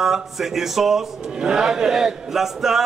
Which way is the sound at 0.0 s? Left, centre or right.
Centre.